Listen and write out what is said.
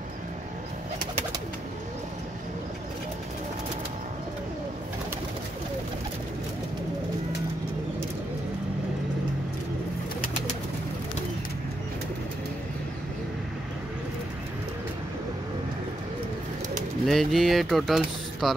ले जी, ये टोटल 17।